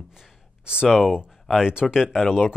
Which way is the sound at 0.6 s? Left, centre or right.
Right.